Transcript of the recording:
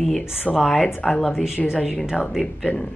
The slides, I love these shoes. As you can tell, they've been